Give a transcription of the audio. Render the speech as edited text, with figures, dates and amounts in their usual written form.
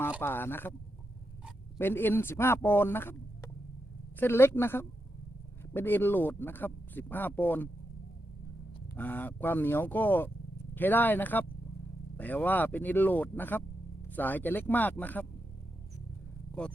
มาป่านะครับ เป็นเอ็น15 ปอนด์นะครับ เส้นเล็กนะครับ เป็นเอ็นโหลดนะครับ15 ปอนด์ ความเหนียวก็ใช้ได้นะครับ แต่ว่าเป็นเอ็นโหลดนะครับ สายจะเล็กมากนะครับ ก็